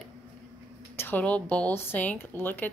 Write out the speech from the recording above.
Total bowl sink. Look at